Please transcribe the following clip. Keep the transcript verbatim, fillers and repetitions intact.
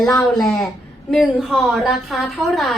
เล่าแลหนึ่งห่อราคาเท่าไหร่